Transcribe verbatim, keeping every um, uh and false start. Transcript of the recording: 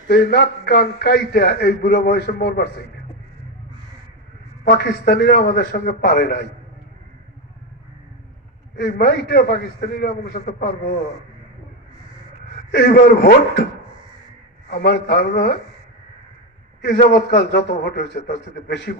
এই নাক কান কাইটা এই বুড়ো বয়সে মরবার চাই না। পাকিস্তানিরা আমাদের সঙ্গে পারে নাই, এই মাইটা পাকিস্তানিরা আমাদের সাথে পারবো। এইবার ভোট আমার ধারণা এ যাবৎকাল যত ভোট হয়েছে তার চেয়ে বেশি।